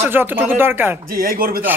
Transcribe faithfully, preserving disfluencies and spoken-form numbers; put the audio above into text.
যতটুকু দরকার। জি, এই গরুর ভিতরে।